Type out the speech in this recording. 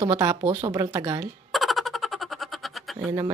Tumatapos, sobrang tagal. Ayan naman.